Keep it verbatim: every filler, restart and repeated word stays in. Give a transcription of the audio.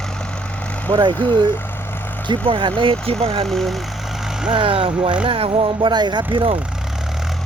บ่ได้คือ คลิปวังหันได้เฮ็ดคลิปวังหันนี่ หน้าห่วยหน้าห้องบ่ได้ครับพี่น้อง